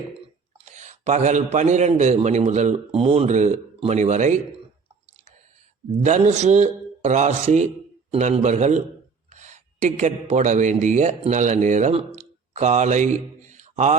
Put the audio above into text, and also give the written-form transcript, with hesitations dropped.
பகல் 12 மணி முதல் 3 மணி வரை. தனுசு ராசி நண்பர்கள் டிக்கெட் போட வேண்டிய நல்ல நேரம் காலை.